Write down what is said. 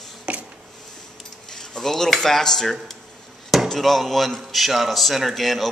I'll go a little faster. Do it all in one shot. I'll center again,